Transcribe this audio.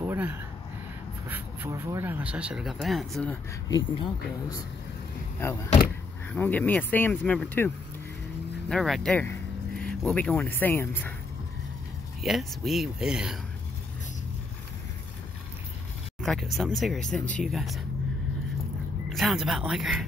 For $4. I should have got that instead of eating tacos. Oh well. I'm gonna get me a Sam's member too. They're right there. We'll be going to Sam's. Yes, we will. Looked like it was something serious, didn't she, you guys? Sounds about like her.